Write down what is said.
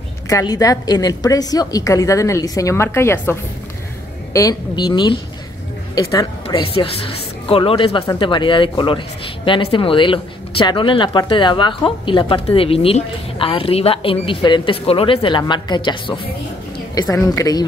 Calidad en el precio y calidad en el diseño. Marca Yasof. En vinil. Están preciosos. Colores, bastante variedad de colores. Vean este modelo. Charol en la parte de abajo y la parte de vinil arriba en diferentes colores de la marca Yasof. Están increíbles.